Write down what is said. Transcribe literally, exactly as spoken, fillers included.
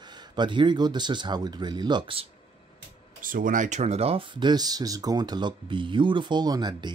But here you go, this is how it really looks. So when I turn it off, this is going to look beautiful on a day.